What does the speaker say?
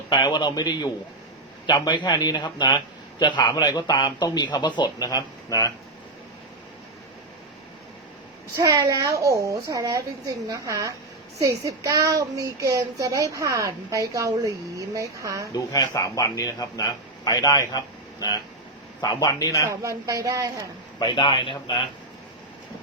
แปลว่าเราไม่ได้อยู่ จำไว้แค่นี้นะครับนะ จะถามอะไรก็ตามต้องมีคำว่าสดนะครับนะ แชร์แล้วโอ้แชร์แล้วจริงๆนะคะ 49 มีเกณฑ์จะได้ผ่านไปเกาหลีไหมคะ ดูแค่3 วันนี้นะครับนะ ไปได้ครับนะ3 วันนี้นะ 3 วันไปได้ค่ะ ไปได้นะครับนะ